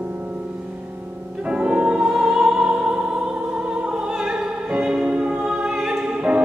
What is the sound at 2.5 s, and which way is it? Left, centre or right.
Opera, centre.